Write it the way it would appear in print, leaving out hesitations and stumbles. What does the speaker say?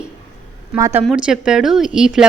మా తమ్ముడు చెప్పాడు ఈ.